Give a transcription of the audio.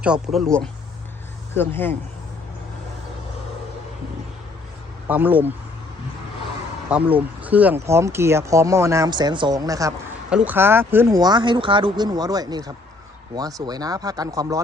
จอบรถหลวง เครื่องแห้ง ปั๊มลม ปั๊มลม เครื่องพร้อมเกียร์ พร้อมหม้อน้ำ120,000นะครับถ้าลูกค้าพื้นหัวให้ลูกค้าดูพื้นหัวด้วยนี่ครับ หัวสวยนะผ้ากันความร้อน